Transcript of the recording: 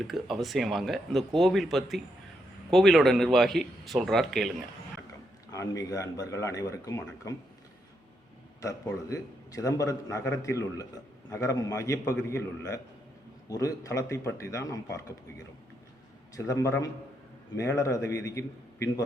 அவசியம் வாங்க. இந்த கோவில் பற்றி கோவிலோட நிர்வாகி சொல்கிறார், கேளுங்க. வணக்கம். ஆன்மீக அன்பர்கள் அனைவருக்கும் வணக்கம். தற்பொழுது சிதம்பரம் நகரத்தில் உள்ள நகரம் மையப்பகுதியில் உள்ள ஒரு தலத்தை பற்றி தான் நாம் பார்க்க போகிறோம். சிதம்பரம் மேலரத வீதியின் பின்புறம்.